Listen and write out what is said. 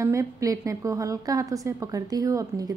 मैं plate knife को हल्का हाथों से पकड़ती हूँ अपनी।